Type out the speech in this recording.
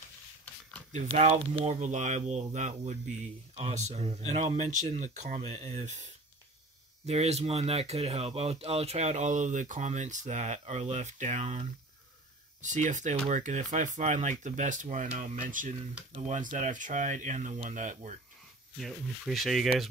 the valve more reliable, that would be awesome. And I'll mention the comment if there is one that could help. I'll try out all of the comments that are left down, see if they work, and if I find like the best one, I'll mention the ones that I've tried and the one that worked. Yeah, we appreciate you guys.